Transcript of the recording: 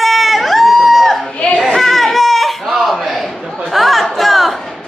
Ale! 9, 8.